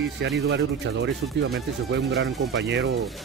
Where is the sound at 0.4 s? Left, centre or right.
Right.